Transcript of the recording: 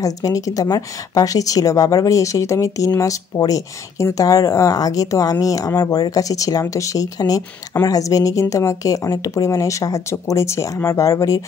হাজব্যান্ডই কিন্তু আমার পাশে ছিল। বাবার বাড়ি এসে তো আমি 3 মাস পরে, কিন্তু তার আগে তো আমি আমার বরের কাছে ছিলাম। তো সেইখানে আমার হাজব্যান্ডই কিন্তু আমাকে অনেকটা পরিমাণে সাহায্য করেছে। আমার বাবার বাড়ির।